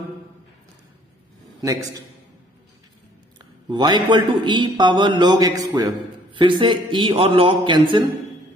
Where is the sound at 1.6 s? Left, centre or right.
Centre.